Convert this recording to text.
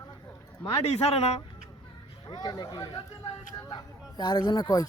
মাটি সারে না। আরেকজনে কয়।